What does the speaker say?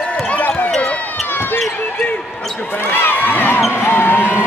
That's good pass.